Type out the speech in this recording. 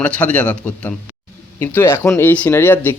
আমরা ছাদে যাতায়াত করতাম। কিন্তু এখন এই সিনারি আর দেখতে।